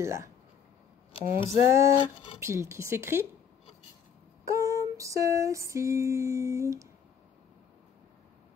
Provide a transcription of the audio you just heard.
11 heures pile qui s'écrit comme ceci.